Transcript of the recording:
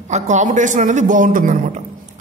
ఆ కాంపిటీషన్ అనేది బాగుంటుంది అనమాట.